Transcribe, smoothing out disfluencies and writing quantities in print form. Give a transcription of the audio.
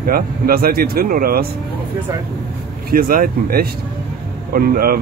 Ja? Und da seid ihr drin, oder was? Auf vier Seiten. Vier Seiten, echt? Und